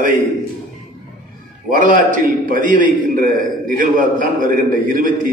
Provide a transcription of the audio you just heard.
அதை வரலாற்றில் பதிய வைக்கின்ற நிகழ்வாகத்தான் வருகின்ற 20.